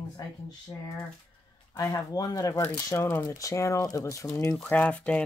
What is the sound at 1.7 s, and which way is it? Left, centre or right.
Speech, left.